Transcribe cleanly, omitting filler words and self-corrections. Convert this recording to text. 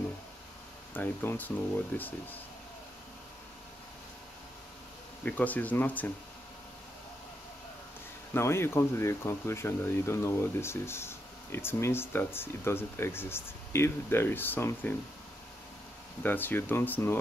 I don't know what this is. Because it's nothing. Now, when you come to the conclusion that you don't know what this is, it means that it doesn't exist. If there is something that you don't know.